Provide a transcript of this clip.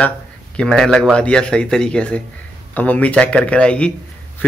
कि मैंने लगवा दिया सही तरीके से। अब मम्मी चेक कर कर आएगी। फिर।